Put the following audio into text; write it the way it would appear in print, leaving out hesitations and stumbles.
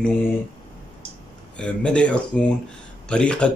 انه ما يعرفون طريقة.